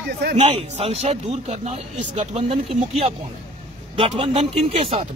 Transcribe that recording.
नहीं, संशय दूर करना, इस गठबंधन के मुखिया कौन है, गठबंधन किनके साथ?